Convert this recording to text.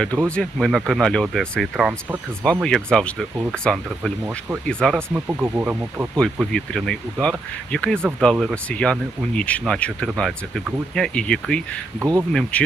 Друзі, ми на каналі Одеса і Транспорт. З вами, як завжди, Олександр Вельможко. І зараз ми поговоримо про той повітряний удар, який завдали росіяни у ніч на 14 грудня і який головним чином